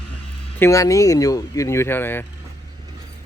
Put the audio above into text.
ทีมงานนี้อื่นอยู่แถวไหนอะ?